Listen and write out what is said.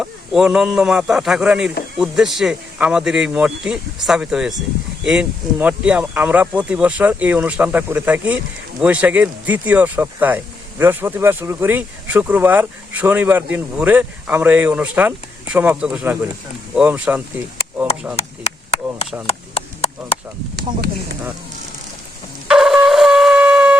ও নন্দমাতা ঠাকুরানীর উদ্দেশ্যে আমাদের এই মঠটি স্থাপিত হয়েছে। এই মঠটি আমরা প্রতি বছর এই অনুষ্ঠানটা করে থাকি বৈশাখের দ্বিতীয় সপ্তাহে, বৃহস্পতিবার শুরু করি, শুক্রবার শনিবার দিন ভোরে আমরা এই অনুষ্ঠান সমাপ্ত ঘোষণা করি। ওম শান্তি, ওম শান্তি, ওম শান্তি, ওম শান্তি। হ্যাঁ।